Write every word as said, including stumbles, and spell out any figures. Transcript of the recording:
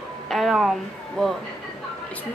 And um, well, it's